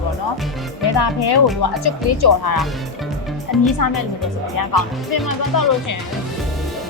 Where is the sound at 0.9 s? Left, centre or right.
Left.